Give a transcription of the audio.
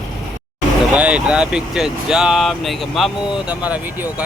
તો ભાઈ, ટ્રાફિક છે જામ ને કે મામુ તમારા વિડીયો.